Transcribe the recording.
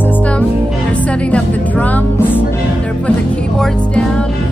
System. They're setting up the drums. They're putting the keyboards down.